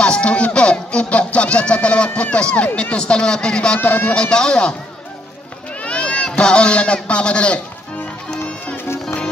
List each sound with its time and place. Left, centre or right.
0.0 s music: left
2.2 s speech: left
3.8 s speech: left
4.1 s a man's voice: centre
5.8 s speech: left
8.7 s music: left